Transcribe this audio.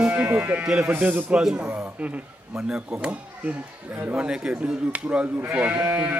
Téele fa 2 jours, 3 jours. Waaw, ma nekk ko fa. Léegi bi ma nekkee 2 jours, 3 jours foofu.